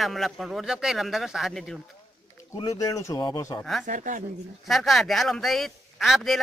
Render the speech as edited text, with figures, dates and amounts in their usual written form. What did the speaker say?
हमला अपन रोड जब कहीं हम साथ नहीं दिनु। कुन देणु छु अब साथ? सरकार ने दिनु। सरकार दे हम तो आप दे।